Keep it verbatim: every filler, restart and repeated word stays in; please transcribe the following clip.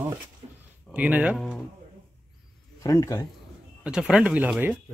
तीन हज़ार फ्रंट का है। अच्छा, front wheel hub है ये।